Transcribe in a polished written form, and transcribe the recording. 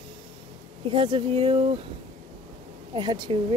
Because of you, I had to